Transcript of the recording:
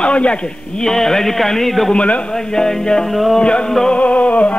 Awa Ndiaké. Alaaji Kaani, doguma la. Njando.